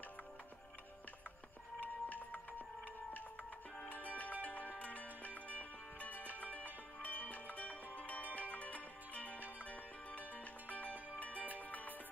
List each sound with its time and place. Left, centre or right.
1.8 s music: left
3.8 s music: left
7.0 s wind chime: left
8.4 s music: left